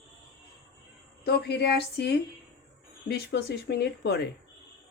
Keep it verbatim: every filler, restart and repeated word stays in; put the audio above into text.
তো ফিরে আসছি বিশ পঁচিশ মিনিট পরে।